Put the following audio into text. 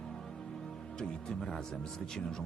Czy i tym razem zwyciężą?